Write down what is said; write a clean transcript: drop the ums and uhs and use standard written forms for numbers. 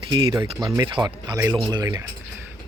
ที่โดยมันไม่ถอดอะไรลงเลยเนี่ย